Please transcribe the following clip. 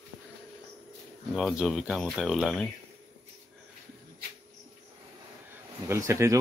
जो भी काम होता है ओला में। ମୁଁ କହିଲି ସେଠି ଯେଉଁ।